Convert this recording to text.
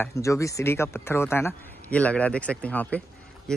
जो भी सीढ़ी का पत्थर होता है ना, ये लग रहा है, देख सकते हैं यहाँ पे ये।